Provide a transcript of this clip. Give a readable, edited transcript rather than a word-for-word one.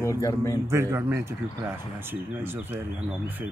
Volgarmente. Volgarmente più pratica, sì, no, esoterica no, mi fermo.